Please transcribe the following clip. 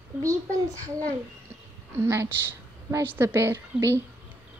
B पण झाला ना. Match the pair. B.